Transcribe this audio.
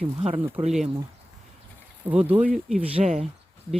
Гарно пролємо водою і вже.